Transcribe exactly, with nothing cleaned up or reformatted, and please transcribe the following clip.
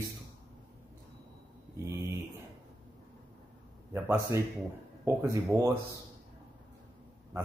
E já passei por poucas e boas.